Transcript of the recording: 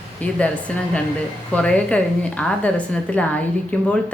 ഈ ദർശനം കണ്ട് കുറേ കഴിഞ്ഞ് ആ ദർശനത്തിലായിരിക്കുമ്പോൾ.